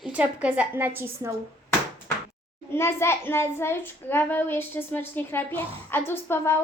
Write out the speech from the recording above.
I czapkę nacisnął. Nazajutrz Gaweł jeszcze smacznie chrapie, a tu spawał.